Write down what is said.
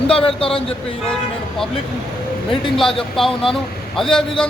పెడతారని చెప్పి ఈరోజు నేను పబ్లిక్ మీటింగ్లా చెప్తా ఉన్నాను. అదేవిధంగా.